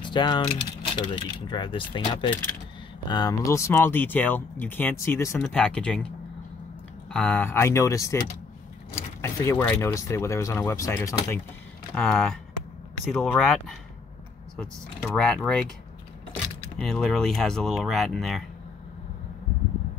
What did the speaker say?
Down so that you can drive this thing up it. A little small detail, you can't see this in the packaging. I noticed it. I forget where I noticed it, whether it was on a website or something. See the little rat? So it's the rat rig, and it literally has a little rat in there.